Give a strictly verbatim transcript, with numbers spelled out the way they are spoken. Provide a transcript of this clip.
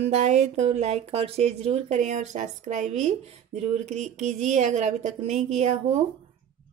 आए तो लाइक और शेयर ज़रूर करें और सब्सक्राइब भी ज़रूर कीजिए अगर अभी तक नहीं किया हो।